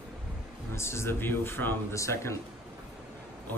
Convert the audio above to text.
This is the view from the second.